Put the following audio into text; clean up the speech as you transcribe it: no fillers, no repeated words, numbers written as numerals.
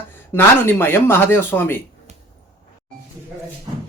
ನಾನು ನಿಮ್ಮ ಎಂ ಮಹಾದೇವ ಸ್ವಾಮಿ.